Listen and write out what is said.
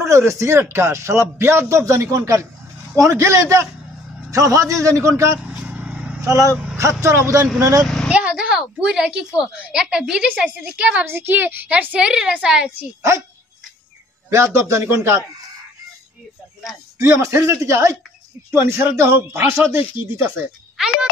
রে সিগারেট খা শালা বিয়াদব জানি কোন কার, ওখানে গেলে দে শালা ফাজিল জানি কোন কার, শালা খাচ্চর আবুদান কুনানের। দেখো দেখো বুইরা কি কো একটা বিড়ি চাইছে যে কে ভাবছে কি এর শরীরে চাইছি। এই বেয়াদব জানি কোন কার, তুই আমার শরীরে থেকে এই একটু আনি সেরে দেহ ভাষা দে কি দিতাছে। আমি।